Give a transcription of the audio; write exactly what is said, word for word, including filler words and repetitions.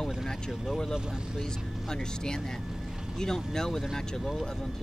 Whether or not your lower level employees understand that. You don't know whether or not your lower level employees